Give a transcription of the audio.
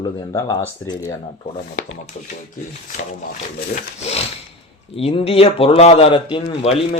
உள்ளது என்றால் ஆஸ்திரேலியா நாட்டோட மொத்த மக்கள் தொகைக்கு சமமாக உள்ளது. இந்திய பொருளாதாரத்தின் வலிமை.